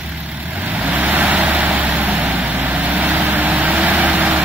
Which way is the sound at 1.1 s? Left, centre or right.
Right.